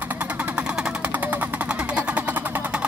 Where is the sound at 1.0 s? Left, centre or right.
Centre.